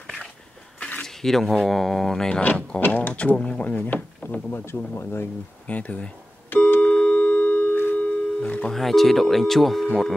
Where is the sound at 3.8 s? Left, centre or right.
Left.